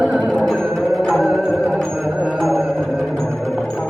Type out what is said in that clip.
(no speech)